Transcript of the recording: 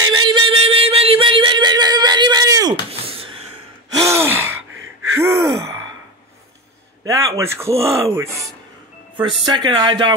That was close. For a second, I thought